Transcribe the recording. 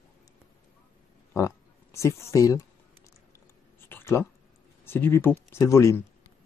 Voilà. C'est fail. Ce truc-là, c'est du pipeau, c'est le volume.